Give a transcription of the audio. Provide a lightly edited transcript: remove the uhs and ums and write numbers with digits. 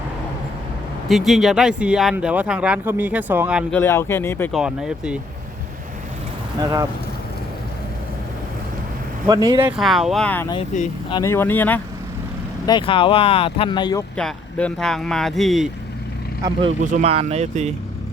จริงๆ อยากได้ 4 อัน แต่ว่าทางร้านเขามีแค่ 2 อันก็เลยเอาแค่นี้ไปก่อนนะ FC นะครับ วันนี้ได้ข่าวว่านะ FC อันนี้วันนี้นะ ได้ข่าวว่าท่านนายกจะเดินทางมาที่ อำเภอกุสุมานนะ FC